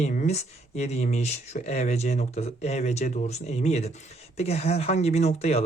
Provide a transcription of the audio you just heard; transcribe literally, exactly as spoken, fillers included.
Eğimimiz yediymiş. Şu E ve C noktası, E ve C doğrusunun eğimi yedi. Peki herhangi bir noktayı alalım.